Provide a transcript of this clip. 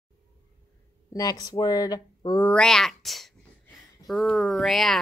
Next word, rat. Rat.